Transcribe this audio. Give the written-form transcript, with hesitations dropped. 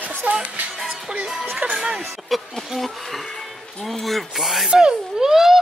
It's pretty, it's kind of nice. Who would buy this?